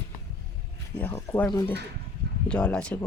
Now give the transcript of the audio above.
দেখো কুয়ার মধ্যে জল আছে।